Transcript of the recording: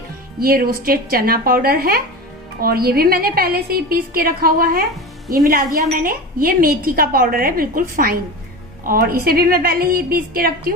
ये रोस्टेड चना पाउडर है और ये भी मैंने पहले से ही पीस के रखा हुआ है, ये मिला दिया मैंने। ये मेथी का पाउडर है, बिल्कुल फाइन, और इसे भी मैं पहले ही पीस के रखती हूँ।